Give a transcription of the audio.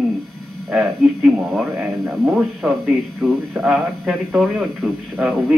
East Timor, and most of these troops are territorial troops.